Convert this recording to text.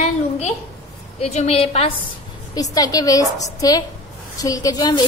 मैं लूँगी ये जो मेरे पास पिस्ता के वेस्ट थे, छिलके जो हैं।